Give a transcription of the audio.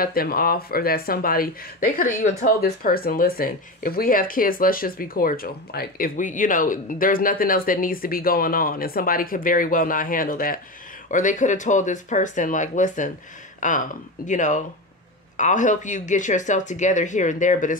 Them off, or that somebody, they could have even told this person, listen, if we have kids, let's just be cordial. Like, if we, you know, there's nothing else that needs to be going on, and somebody could very well not handle that. Or they could have told this person, like, listen, you know, I'll help you get yourself together here and there, but as